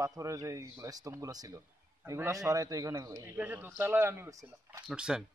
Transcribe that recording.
পাথরের যে এইগুলো স্তূপগুলো ছিল এগুলো সরাই তো এখানে। এই পাশে দোতলায় আমি উঠছিলাম। উঠছেন?